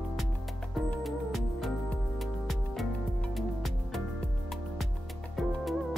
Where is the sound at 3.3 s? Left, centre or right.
Centre.